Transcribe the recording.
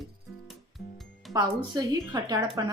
पाऊसही खटाळपणा.